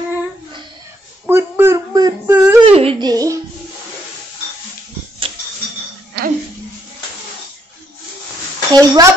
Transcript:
Bud, bud, bud, bud. Hey, Rob.